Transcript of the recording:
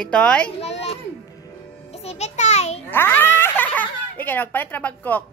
Pitoy? Si Pitoy. Ah! Ikaw, magpalit ra bag coke.